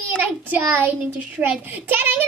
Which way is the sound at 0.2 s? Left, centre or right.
Right.